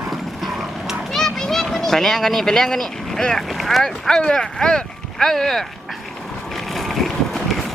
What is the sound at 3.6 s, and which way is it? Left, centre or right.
Speech, centre.